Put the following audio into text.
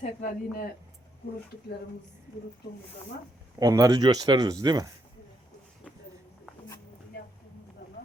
Tekrar yine kuruttuğumuz zaman Onları gösteririz, değil mi? Evet, kuruttuklarımızı, unumuzu yaptığımız zaman.